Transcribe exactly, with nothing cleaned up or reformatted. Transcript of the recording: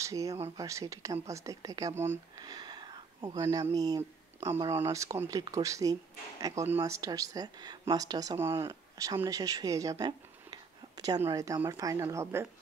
আমার varsity campus দেখতে কেমন। ওখানে আমি আমার অনার্স কমপ্লিট করছি, এখন মাস্টার্সে, মাস্টার্স আমার সামনে শেষ হয়ে যাবে, জানুয়ারিতে আমার ফাইনাল হবে।